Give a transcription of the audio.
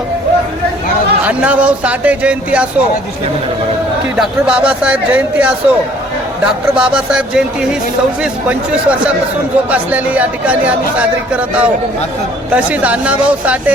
अण्णाभाऊ साठे जयंती असो की डॉक्टर बाबासाहेब जयंती असो, डॉक्टर बाबासाहेब जयंती ही 26-25 वर्षापासून जोपासलेली या ठिकाणी आम्ही साजरी करत आहोत. तशीच अण्णाभाऊ साठे.